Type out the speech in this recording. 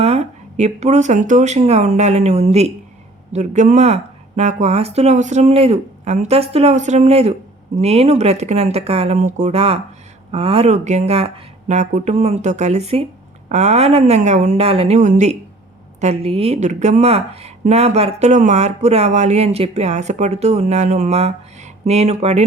ఎప్పుడూ సంతోషంగా ఉండాలని ఉంది. దుర్గమ్మ, నాకు ఆస్తులు అవసరం లేదు, అంతస్తులు అవసరం లేదు. నేను బ్రతికినంత కాలము కూడా ఆరోగ్యంగా నా కుటుంబంతో కలిసి ఆనందంగా ఉండాలని ఉంది. తల్లి దుర్గమ్మ, నా భర్తలో మార్పు రావాలి అని చెప్పి ఆశపడుతూ ఉన్నాను అమ్మా. నేను పడిన.